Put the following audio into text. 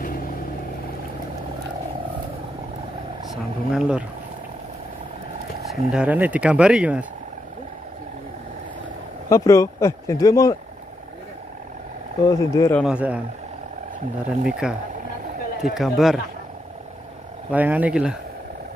Sambungan lur. Sendarane digambari Mas. Oh bro, sing duwe mau. Oh, sing duwe rono sekan. Sendaran Mika. Digambar. Layangane iki lho.